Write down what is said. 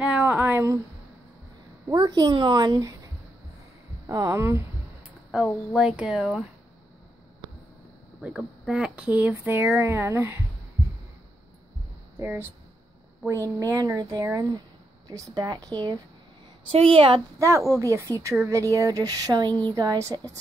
Now I'm working on a Lego, like a Batcave there, and there's Wayne Manor there, and there's the Batcave. So yeah, that will be a future video just showing you guys.